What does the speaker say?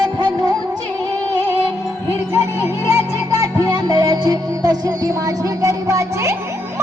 धनुची हिरकणी हिऱ्याची काठी आंधळ्याची, तशी ती माझी गरिबाची.